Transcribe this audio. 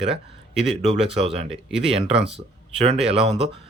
ఇది duplex house అండి. ఇది ఎంట్రన్స్ చూడండి ఎలా ఉందో.